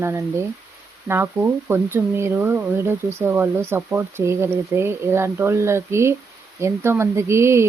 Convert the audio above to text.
నాకు కొంచెం మీరు వీడియో చూసేవాళ్ళు సపోర్ట్ చేయగలిగితే ఇలాంటి వాళ్ళకి ఎంతోమందికి.